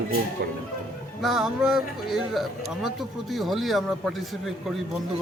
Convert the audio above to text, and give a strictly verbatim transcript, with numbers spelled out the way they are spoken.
উপভোগ করেন? না, আমরা এর আমরা তো প্রতি হলই আমরা পার্টিসিপেট করি বন্ধু।